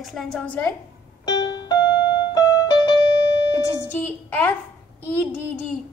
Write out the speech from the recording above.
Next line sounds like, which is G F E D D.